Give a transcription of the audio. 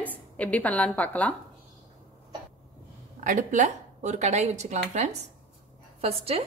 எப்படி பண்ணலான்னு பார்க்கலாம். அடுப்பில் ஒரு கடாய் வச்சுக்கலாம் ஃப்ரெண்ட்ஸ். ஃபஸ்ட்டு